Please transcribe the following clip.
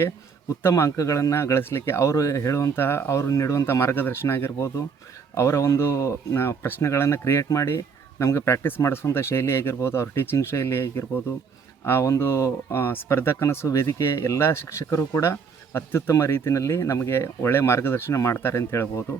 ಉತ್ತಮ ಅಂಕಗಳನ್ನು ಗಳಿಸಲಿಕ್ಕೆ ಅವರು ಹೇಳುವಂತಹ, ಅವರು ನೀಡುವಂಥ ಮಾರ್ಗದರ್ಶನ ಆಗಿರ್ಬೋದು, ಅವರ ಒಂದು ಪ್ರಶ್ನೆಗಳನ್ನು ಕ್ರಿಯೇಟ್ ಮಾಡಿ ನಮಗೆ ಪ್ರಾಕ್ಟೀಸ್ ಮಾಡಿಸುವಂಥ ಶೈಲಿ ಆಗಿರ್ಬೋದು, ಅವ್ರ ಟೀಚಿಂಗ್ ಶೈಲಿ ಆಗಿರ್ಬೋದು, ಆ ಒಂದು ಸ್ಪರ್ಧಾ ಕನಸು ವೇದಿಕೆ ಎಲ್ಲ ಶಿಕ್ಷಕರು ಕೂಡ ಅತ್ಯುತ್ತಮ ರೀತಿಯಲ್ಲಿ ನಮಗೆ ಒಳ್ಳೆಯ ಮಾರ್ಗದರ್ಶನ ಮಾಡ್ತಾರೆ ಅಂತ ಹೇಳ್ಬೋದು.